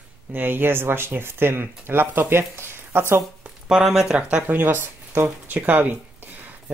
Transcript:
jest właśnie w tym laptopie. A co w parametrach, tak? Pewnie Was to ciekawi.